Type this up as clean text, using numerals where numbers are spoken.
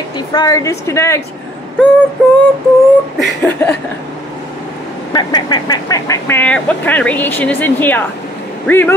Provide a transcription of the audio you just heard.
Defryer disconnect. Boop, boop, boop. What kind of radiation is in here? Remove.